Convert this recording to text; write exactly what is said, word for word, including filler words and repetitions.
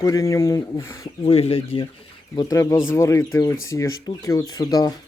Ускореному вигляді, бо треба зварити оці штуки от сюди.